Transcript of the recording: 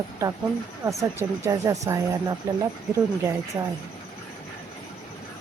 टाकून असा चमच्याच्या सहाय्यानं आपल्याला फिरून घ्यायचं आहे.